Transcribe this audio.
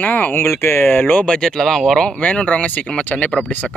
உங்களுக்கு லோ பட்ஜெட்டில் தான் வரும். வேணுன்றவங்க சீக்கிரமாக சென்னை ப்ராப்பர்ட்டிஸை.